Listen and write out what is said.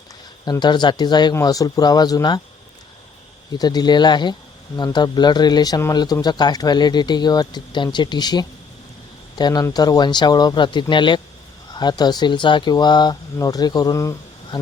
नंतर जातीचा एक महसूल पुरावा जुना इथं दिलेला आहे. नंतर ब्लड रिलेशन म्हणलं तुमचं कास्ट व्हॅलिडिटी किंवा त्यांचे TC. त्यानंतर वंशावळ व प्रतिज्ञालेख हा तहसीलचा किंवा नोटरी करून.